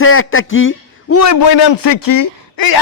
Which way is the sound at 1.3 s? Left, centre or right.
Left.